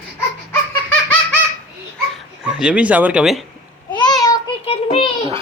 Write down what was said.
Jabi, shower kami? Eh, okay kami.